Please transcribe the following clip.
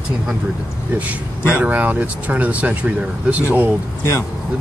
1800-ish, right around its turn of the century there. This is old. Yeah.